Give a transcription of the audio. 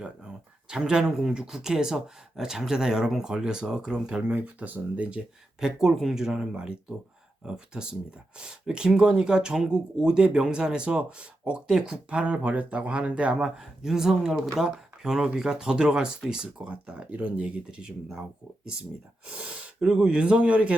잠자는 공주, 국회에서 잠자다 여러 번 걸려서 그런 별명이 붙었었는데 이제 백골공주라는 말이 또 붙었습니다. 김건희가 전국 5대 명산에서 억대 구판을 벌였다고 하는데 아마 윤석열보다 변호비가 더 들어갈 수도 있을 것 같다. 이런 얘기들이 좀 나오고 있습니다. 그리고 윤석열이